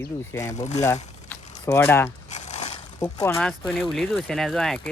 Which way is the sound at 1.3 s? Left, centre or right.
Centre.